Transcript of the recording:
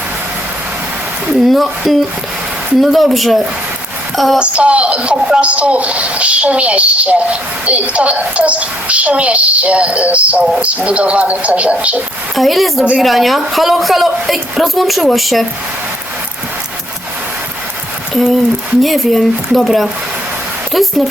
No dobrze. Jest to po prostu przy mieście. To jest przy mieście są zbudowane te rzeczy. A ile jest do wygrania? Halo, halo, ej, rozłączyło się. Nie wiem, dobra. To jest na